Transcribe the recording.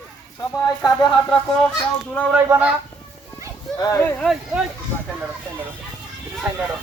সবাই কাঁধে হাত রাখো, কেউ ধুলা উড়াইবা না। এই, এই, এই।